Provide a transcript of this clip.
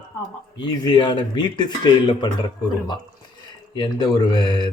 ஆமாம். ஈஸியான வீட்டு ஸ்டைலில் பண்ணுற குருமா. எந்த ஒரு